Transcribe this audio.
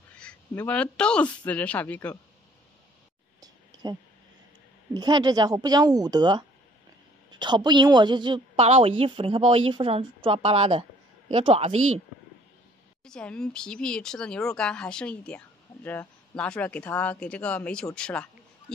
能把人逗死，这傻逼狗！看，你看这家伙不讲武德，吵不赢我就扒拉我衣服，你看把我衣服上抓扒拉的，一个爪子印。之前皮皮吃的牛肉干还剩一点，这拿出来给这个煤球吃了。